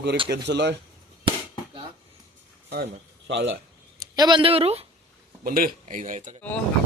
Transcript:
वगैरे कॅन्सल आहे. का? काय ना शाळा आहे. हे बंद करू. बंद कर. आई जायचं काय?